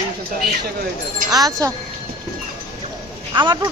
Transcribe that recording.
আচ্ছা, আমার।